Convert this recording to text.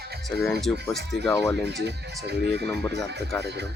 सगळ्यांची उपस्थिती, गाववाल्यांची सगळी, एक नंबर झाला कार्यक्रम.